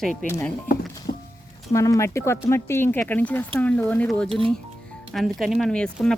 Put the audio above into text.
అయిపోయిందండి. మనం మట్టి, కొత్త మట్టి ఇంకెక్కడి నుంచి తెస్తామండి ఓని రోజుని. అందుకని మనం వేసుకున్న.